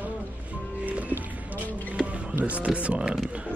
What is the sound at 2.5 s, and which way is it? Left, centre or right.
Speech, right.